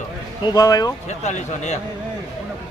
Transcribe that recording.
શું ભાવ આવ્યો? 4601.